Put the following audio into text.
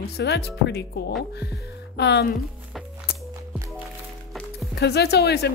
So that's pretty cool. Because that's always a